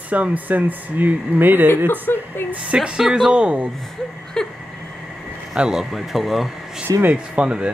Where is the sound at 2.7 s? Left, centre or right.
Centre.